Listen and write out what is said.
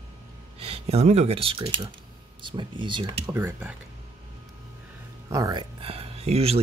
Yeah, let me go get a scraper. This might be easier. I'll be right back. All right. Usually